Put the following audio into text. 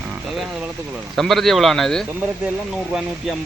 தேவையானதை வளர்த்துக்கொள்ளலாம். செம்பருத்தி எவ்வளோ அண்ணா இது? செம்பருத்தி எல்லாம் 100 ரூபா, 150.